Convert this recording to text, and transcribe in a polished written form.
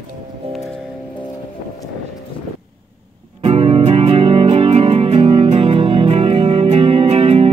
(no speech)